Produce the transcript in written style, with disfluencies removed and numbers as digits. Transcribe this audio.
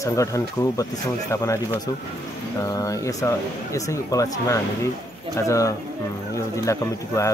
सङ्गठनको 32औं स्थापना दिवस हो। यसै उपलक्ष्यमा हामीले आज यो जिल्ला कमिटीको।